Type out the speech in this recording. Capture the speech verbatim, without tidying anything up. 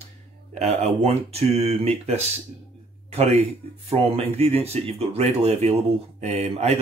Uh, I want to make this curry from ingredients that you've got readily available, um, either.